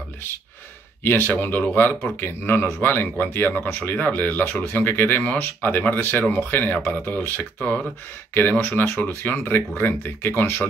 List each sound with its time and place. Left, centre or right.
1.0 s speech: left
8.4 s speech: left